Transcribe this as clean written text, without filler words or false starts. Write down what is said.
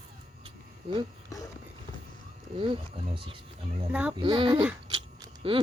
Ano, six, ano yan? Nahap na.